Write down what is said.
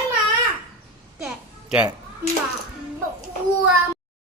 แกะ แกะ หมาวัว